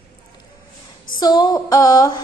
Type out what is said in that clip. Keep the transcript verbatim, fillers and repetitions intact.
So uh,